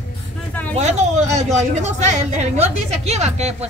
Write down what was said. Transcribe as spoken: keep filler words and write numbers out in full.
Bueno, yo ahí no sé, el señor dice aquí va que pues.